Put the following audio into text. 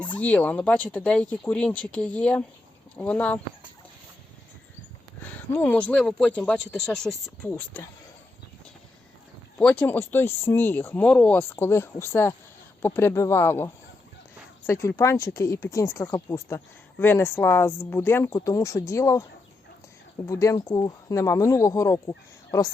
З'їла. Ну, бачите, деякі корінчики є. Вона, ну, можливо, потім, бачите, ще щось пусте. Потім ось той сніг, мороз, коли все поприбивало. Це тюльпанчики і пекінська капуста. Винесла з будинку, тому що діла у будинку нема. Минулого року.